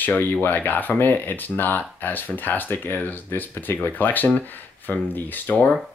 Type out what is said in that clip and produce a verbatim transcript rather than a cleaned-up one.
Show you what I got from it. It's not as fantastic as this particular collection from the store.